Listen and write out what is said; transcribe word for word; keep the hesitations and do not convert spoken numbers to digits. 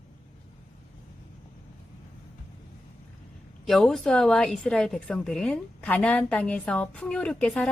여호수아와 이스라엘 백성들은 가나안 땅에서 풍요롭게 살아.